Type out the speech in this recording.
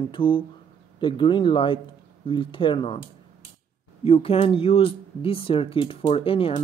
2, the green light will turn on. You can use this circuit for any.